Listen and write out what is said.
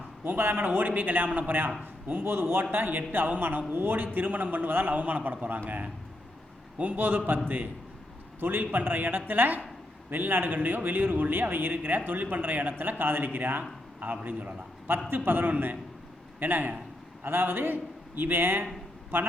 9ஆம் இடம் ஓடி போய் கல்யாணம் பண்ண போகிறான். 9 ஓட்டம், 8 அவமானம். ஓடி திருமணம் பண்ணுவதால் அவமானப்பட போகிறாங்க. 9 10 தொழில் பண்ணுற இடத்துல வெளிநாடுகள்லையோ வெளியூர்கள்லையோ அவன் இருக்கிற தொழில் பண்ணுற இடத்துல காதலிக்கிறான் அப்படின்னு சொல்லலாம். 10 11 என்னங்க, அதாவது இவன் பண